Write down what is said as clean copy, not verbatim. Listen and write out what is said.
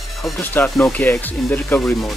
How to start Nokia X in the recovery mode.